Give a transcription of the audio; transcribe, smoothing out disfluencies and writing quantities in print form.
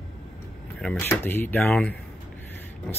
And I'm gonna shut the heat down. We'll